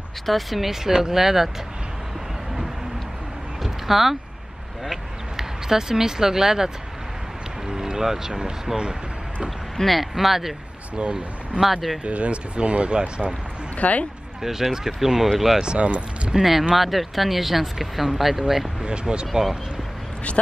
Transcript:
Šta si mislio gledat? Ha? Ne? Šta si mislio gledat? Gledat ćemo Snowman. Ne, Mother. Snowman. Mother. Te ženske filmove gledaj sama. Kaj? Te ženske filmove gledaj sama. Ne, Mother, to nije ženski film, by the way. Neš moći spavat. Šta?